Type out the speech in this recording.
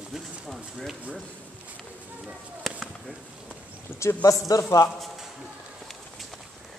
This is on grab wrist and left. Okay? بتشوف بس برفع.